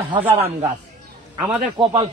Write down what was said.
হাজার আম গাছ। আমাদের কপাল।